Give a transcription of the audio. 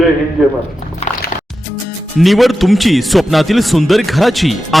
जय हिंद, जय महाराष्ट्र. निवड तुमची स्वप्नातील सुंदर घराची.